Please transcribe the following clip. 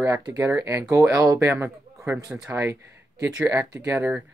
Act together, and go Alabama Crimson Tide. Get your act together.